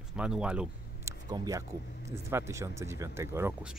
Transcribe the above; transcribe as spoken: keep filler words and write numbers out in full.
W manualu, w kombiaku z dwa tysiące dziewiątego roku.